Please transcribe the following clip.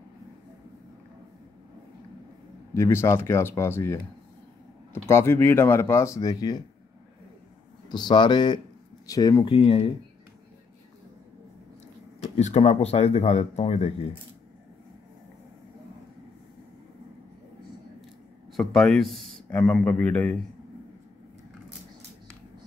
ये भी 7 के आसपास ही है। तो काफ़ी बीड हमारे पास, देखिए। तो सारे 6 मुखी हैं ये। तो इसका मैं आपको साइज़ दिखा देता हूँ, ये देखिए 27 mm का बीड है ये।